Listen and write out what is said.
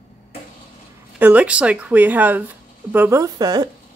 It looks like we have Boba Fett.